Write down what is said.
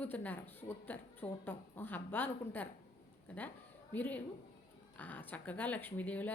తిరుగుతున్నారు, చూస్తారు, చూడటం అబ్బా అనుకుంటారు కదా. మీరు చక్కగా లక్ష్మీదేవిలా.